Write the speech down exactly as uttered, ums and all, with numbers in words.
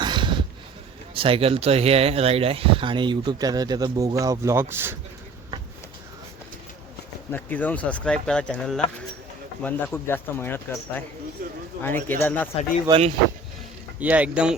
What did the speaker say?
सायकलचं हे आहे, राईड आहे आणि यूट्यूब चॅनल त्याचं बोगा व्लॉग्स. नक्की जाऊन सबस्क्राईब करा चॅनलला. बंदा खूप जास्त मेहनत करताय आणि केदारनाथसाठी पण या एकदम.